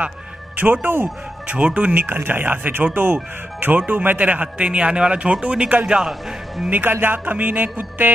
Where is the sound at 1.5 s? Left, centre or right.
Right.